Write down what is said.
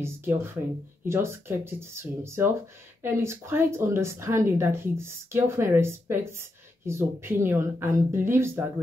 His girlfriend. He just kept it to himself, and it's quite understanding that his girlfriend respects his opinion and believes that.